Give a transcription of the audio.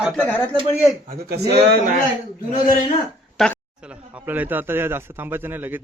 घरातलं पण ये. अगं कसं नाही. जुनं घर आहे ना. चला, आपल्याला इथं आता जास्त थांबायचं नाही, लगेच.